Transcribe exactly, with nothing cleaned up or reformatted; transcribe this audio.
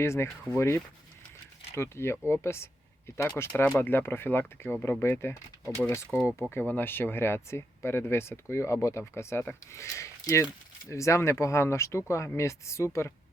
Різних хворіб. Тут є опис. І також треба для профілактики обробити обов'язково, поки вона ще в грядці, перед висадкою або там в касетах. І взяв непогану штуку, Міст Супер.